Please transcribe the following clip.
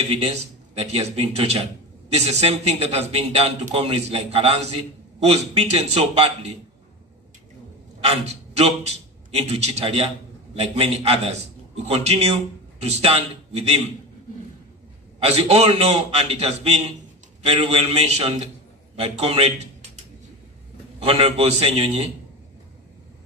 Evidence that he has been tortured. This is the same thing that has been done to comrades like Kalanzi, who was beaten so badly and dropped into Kitalya like many others. We continue to stand with him. As you all know, and it has been very well mentioned by Comrade Honorable Ssenyonyi,